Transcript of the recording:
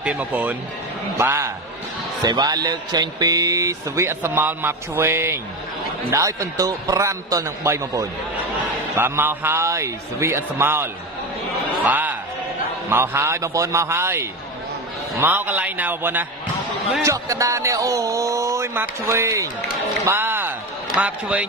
ទៀតបងប្អូន។ បាទ សេវាលើកចេញពីសវីអសមលម៉ាប់ឆ្វេងដោយពិន្ទុ5-3បងប្អូន។ បាទ មកហើយសវីអសមល បាទ មកហើយបងប្អូន មកហើយ មកកន្លែងណាបងប្អូនណា ចុះកដានេះ អូយ ម៉ាប់ឆ្វេង បាទ ម៉ាប់ឆ្វេង។